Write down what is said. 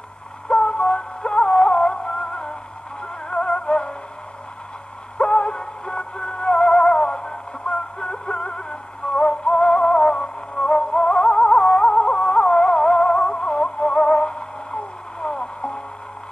Sana canım diyerek terk diyar etmez idin aman aman aman.